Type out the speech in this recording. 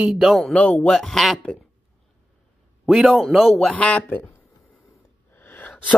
We don't know what happened. We don't know what happened. So